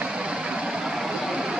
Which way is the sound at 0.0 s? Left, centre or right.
Right.